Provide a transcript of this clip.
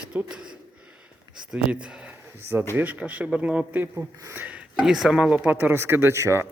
Тут стоїть задвижка шиберного типу і сама лопата розкидача.